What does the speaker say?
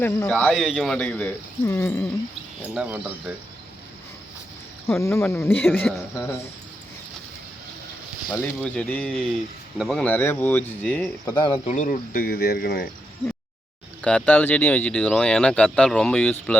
காய் வைக்க மாட்டேங்குது. என்ன பண்ணுறது? ஒன்றும் பண்ண முடியாது. மல்லிகைப்பூ செடி இந்த பக்கம் நிறைய பூ வச்சுச்சு. இப்போ தான் ஆனால் துளிர் விட்டுக்குது ஏற்கனவே. கத்தாழை செடியும் வச்சுட்டு இருக்கிறோம். ஏன்னா கத்தாழை ரொம்ப யூஸ்ஃபுல்லாக.